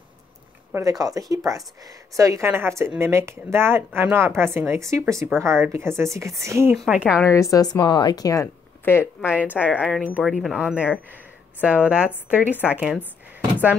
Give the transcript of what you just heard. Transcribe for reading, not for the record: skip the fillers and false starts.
what do they call it? The heat press. So you kind of have to mimic that. I'm not pressing like super, super hard because as you can see, my counter is so small, I can't fit my entire ironing board even on there. So that's 30 seconds. So I'm